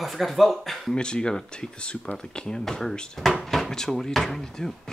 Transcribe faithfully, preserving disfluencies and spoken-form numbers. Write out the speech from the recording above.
I forgot to vote. Mitchell, you gotta take the soup out of the can first. Mitchell, what are you trying to do?